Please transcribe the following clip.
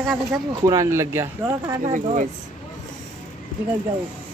खून आने लग गया। ये देखो गाइस।